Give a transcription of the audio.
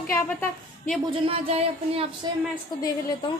क्या पता ये बुझ ना जाए अपने आप से, मैं इसको देख लेता हूँ।